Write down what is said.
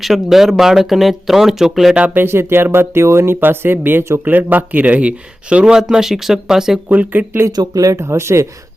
શિક્ષક દર બાળકને ત્રણ ચોકલેટ આપે છે. ત્યારબાદ તેઓની પાસે બે ચોકલેટ બાકી રહી. શરૂઆતમાં શિક્ષક પાસે કુલ કેટલી ચોકલેટ હશે?